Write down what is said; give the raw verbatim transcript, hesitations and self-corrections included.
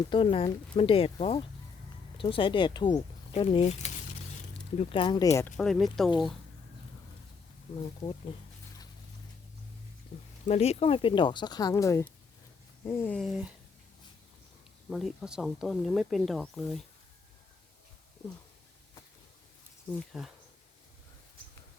ต้นนั้นมันแดดปะ สงสัยแดดถูกต้นนี้ อยู่กลางแดดก็เลยไม่โต มังคุดนี่ มะลิก็ไม่เป็นดอกสักครั้งเลย เอ๊ มะลิก็สองต้นยังไม่เป็นดอกเลย นี่ค่ะ